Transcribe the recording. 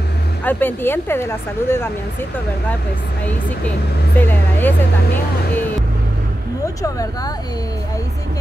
Al pendiente de la salud de Damiancito, ¿verdad? Pues ahí sí que se le agradece también mucho, ¿verdad? Ahí sí que.